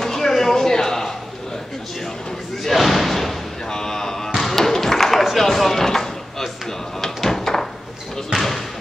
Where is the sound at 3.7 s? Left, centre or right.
Left.